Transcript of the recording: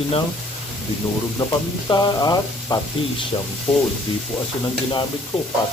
Ng dinurog na paminta at patis. Yan po, hindi po asin ang ginamit ko.